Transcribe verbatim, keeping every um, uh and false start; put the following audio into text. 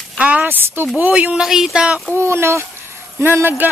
Ahas to, boy, yung nakita ko na, na nag